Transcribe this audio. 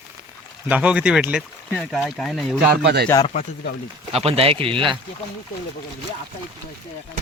दाखव किती भेटलेत. काय काय नाही. चार पाच आहेत. चार पाचच गावली. आपण दया केली ना. ते पण मी सगळे पकडले आता एक.